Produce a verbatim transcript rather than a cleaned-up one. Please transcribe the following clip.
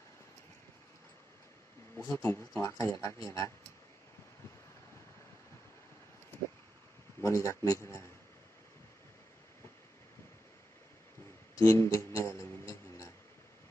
Busuk tong busuk tong akaya akaya na. Bani jaknai kha. Tin de hina aluminium de hina.